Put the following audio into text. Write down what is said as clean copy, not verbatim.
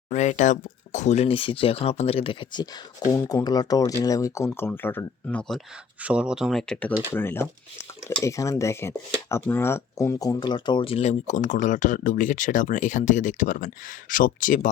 আমরা এটা খুলে নিচ্ছি। তো এখন আপনাদেরকে দেখাচ্ছি কোন কন্ট্রোলারটা অরিজিনাল এবং কোন কন্ট্রোলারটা নকল। সবার প্রথমে আমরা একটা একটা করে খুলে নিলাম। তো এখানে দেখেন আপনারা কোন কন্ট্রোলারটা অরিজিনাল এবং কোন কন্ট্রোলারটা ডুপ্লিকেট সেটা আপনারা এখান থেকে দেখতে পারবেন। সবচেয়ে।